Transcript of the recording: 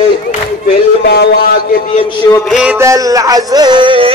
في المواكب يمشي وبإيد العزيز.